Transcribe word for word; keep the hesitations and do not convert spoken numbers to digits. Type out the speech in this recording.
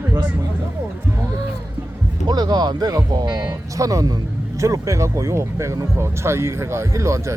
브라스 모니터. 원래가 안 돼갖고 차는 절로 빼갖고 요 빼놓고 차 이 해가 일로 앉아.